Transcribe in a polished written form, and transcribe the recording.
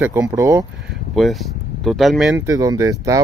Se comprobó pues totalmente donde estaba.